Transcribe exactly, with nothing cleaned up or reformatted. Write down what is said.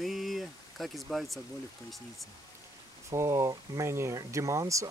И как избавиться от боли в пояснице. For many demands.